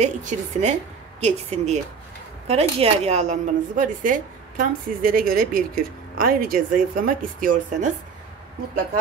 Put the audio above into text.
İçerisine geçsin diye. Karaciğer yağlanmanız var ise tam sizlere göre bir kür. Ayrıca zayıflamak istiyorsanız mutlaka.